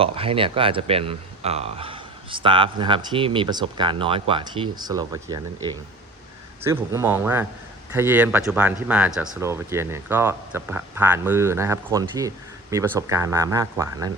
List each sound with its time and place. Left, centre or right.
0.0 s speech: centre
6.6 s speech: centre